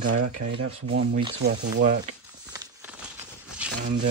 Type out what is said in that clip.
Go, okay, that's 1 week's worth of work. And